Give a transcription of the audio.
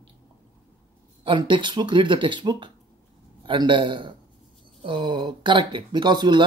And textbook, read the textbook and correct it, because you will learn.